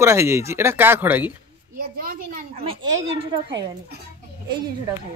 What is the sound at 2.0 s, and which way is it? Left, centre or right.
Speech, right.